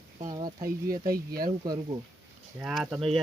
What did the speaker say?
પણ હવે થઈ ગયું એ થઈ ગયું યાર, હું કરું કહો? યાર તમે યાર.